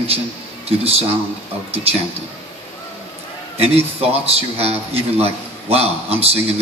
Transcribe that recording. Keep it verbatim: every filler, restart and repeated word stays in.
To the sound of the chanting. Any thoughts you have, even like, wow, I'm singing.